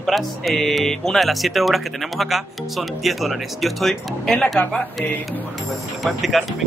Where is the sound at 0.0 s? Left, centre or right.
Centre.